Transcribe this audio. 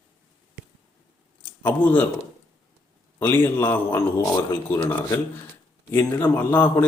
அபூதர் ரலியல்லாஹு அன்ஹு அவர்கள் கூறினார்கள், என்னிடம் அல்லாஹுடைய